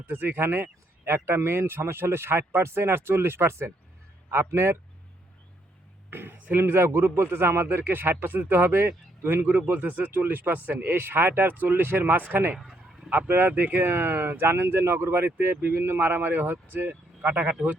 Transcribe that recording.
করতেছে। এখানে একটা মেন সমস্যা হলো 60% আর 40%। আপনার সেলিম রেজা গ্রুপ বলতেছে আমাদেরকে 60% দিতে হবে, তুহিন গ্রুপ বলতেছে 40%। এই 60 আর 40-এর মাঝখানে আপনারা দেখে জানেন যে নগরবাড়িতে বিভিন্ন মারামারি হচ্ছে, কাটাকাটি হচ্ছে।